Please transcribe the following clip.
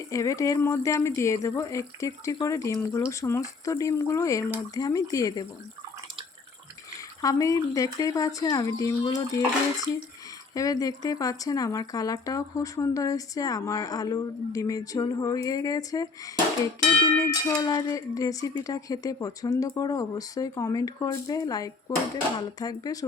এবার এর মধ্যে আমি দিয়ে দেবো একটি একটি করে ডিমগুলো, সমস্ত ডিমগুলো এর মধ্যে আমি দিয়ে দেব। আমি দেখতেই পাচ্ছেন আমি ডিমগুলো দিয়ে দিয়েছি। এবার দেখতেই পাচ্ছেন আমার কালারটাও খুব সুন্দর এসছে। আমার আলুর ডিমের ঝোল হয়ে গেছে। কে কে ডিমের ঝোল আর রেসিপিটা খেতে পছন্দ করো অবশ্যই কমেন্ট করবে, লাইক করবে। ভালো থাকবে।